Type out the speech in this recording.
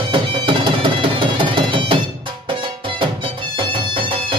(no speech)